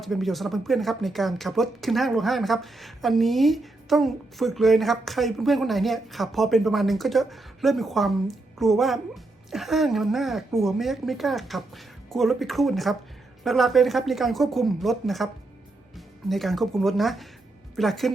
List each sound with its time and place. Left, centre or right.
0.0 s speech: centre